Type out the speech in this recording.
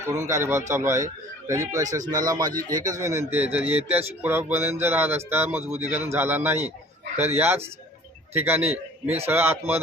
करून कार्यभार चालू आहे. तरी प्रशासनाला माझी एकच विनंती आहे, जर येत्या शुक्रवारपर्यंत जर हा रस्ता मजबूतीकरण झाला नाही तर याच ठिकाणी मी सरळ.